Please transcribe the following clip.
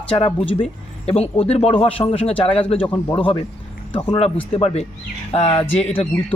বাচ্চারা বুঝবে এবং ওদের বড় হওয়ার সঙ্গে সঙ্গে চারা গাছগুলো যখন বড় হবে তখন ওরা বুঝতে পারবে যে এটা গুরুত্ব।